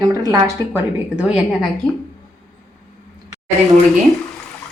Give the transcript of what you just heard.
ಲಾಸ್ಟಿಗೆ ಕೊರಿಬೇಕಿದು ಎಣ್ಣೆಗೆ ಹಾಕಿ. ಹೋಳಿಗೆ.